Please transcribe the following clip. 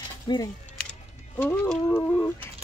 Miren.